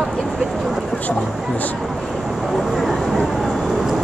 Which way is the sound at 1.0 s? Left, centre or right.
Left.